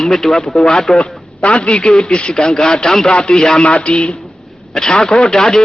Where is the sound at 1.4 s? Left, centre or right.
Left.